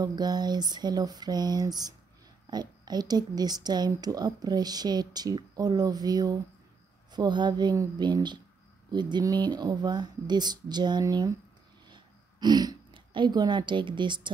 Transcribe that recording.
Hello guys, hello friends. I take this time to appreciate you, all of you, for having been with me over this journey. I gonna take this